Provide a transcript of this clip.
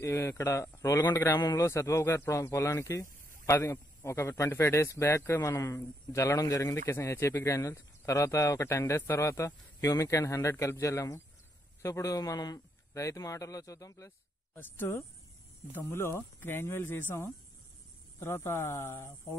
ఇక్కడ రోలుగుంట గ్రామంలో సత్యబాబు గారి పొలానికి ఒక 25 డేస్ బ్యాక్ మనం జల్లడం జరిగింది హెచ్ఏపి గ్రాన్యూల్స్. తర్వాత ఒక 10 డేస్ తర్వాత హ్యూమిక్ అండ్ 100 కలిపి జల్లాము. సో ఇప్పుడు మనం రైతు మాటల్లో చూద్దాం. ప్లస్ ఫస్ట్ దమ్ములో గ్రాన్యువల్స్ వేసాం, తర్వాత.